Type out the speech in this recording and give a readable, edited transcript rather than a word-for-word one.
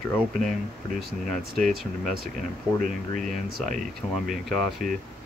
Opening, produced in the United States from domestic and imported ingredients, i.e. Colombian coffee.